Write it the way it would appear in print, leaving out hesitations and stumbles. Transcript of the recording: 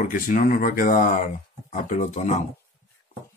Porque si no nos va a quedar apelotonado.